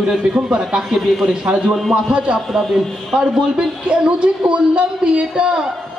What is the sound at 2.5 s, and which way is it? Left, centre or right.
Speech, centre.